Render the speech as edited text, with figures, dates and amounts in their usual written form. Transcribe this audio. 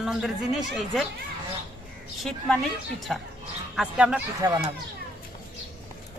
আনন্দের জিনিস এই যে শীত মানেই পিঠা। আজকে আমরা পিঠা বানাবো।